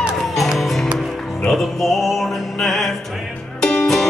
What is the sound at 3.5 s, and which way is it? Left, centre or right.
Music, centre.